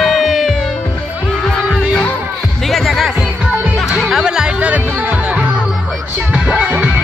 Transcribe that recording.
ଠିକ୍ ଅଛି ଆକାଶ, ଏବେ ଲାଇଟଟା ଦେଖୁନ୍।